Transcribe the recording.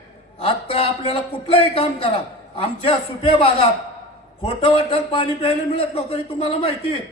आता आपल्याला कुठलंही काम करा, आमच्या सुप्या भागात खोटं वाटत पाणी प्यायला मिळत नव्हतं, हे तुम्हाला माहिती आहे.